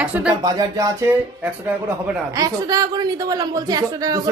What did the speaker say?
100 টাকা বাজার যা আছে 100 টাকা করে হবে না। 100 টাকা করে নিতে বললাম, বলছে 100 টাকা।